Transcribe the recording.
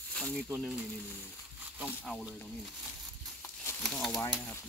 มันมีตัวหนึ่งนี่ ต้องเอาเลยตรงนี้ มันต้องเอาไว้นะครับ